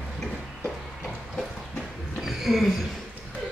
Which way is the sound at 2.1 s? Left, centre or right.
Centre.